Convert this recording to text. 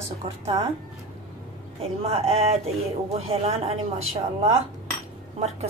Sokortaa ilmaha aada ayay ugu helaan. Ani maasha Allah marka.